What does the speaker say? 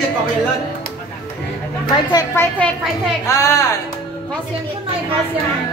ไฟเทค ไฟเทค ไฟเทค ขอเสียงขึ้นหน่อย ขอเสียง